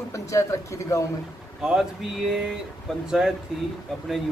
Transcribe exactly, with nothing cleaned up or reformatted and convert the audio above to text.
पंचायत रखी थी गांव में? आज भी ये पंचायत थी अपने।